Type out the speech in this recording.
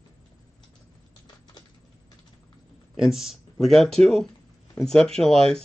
And we got two. Inceptionalize.